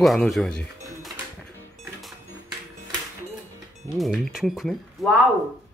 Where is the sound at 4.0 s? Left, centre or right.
Centre.